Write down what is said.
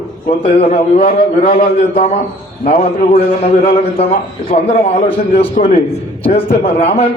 కొంత ఏదైనా విరాళాలు చేద్దామా, నా వంతుగా కూడా ఏదైనా విరాళం ఇద్దామా, ఇట్లా అందరం ఆలోచన చేసుకొని చేస్తే మరి రామాయణ.